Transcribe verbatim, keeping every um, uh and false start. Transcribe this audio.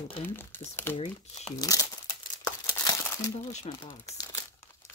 Open this very cute embellishment box.